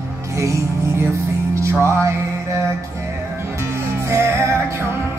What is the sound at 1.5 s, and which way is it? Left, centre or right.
Music, right.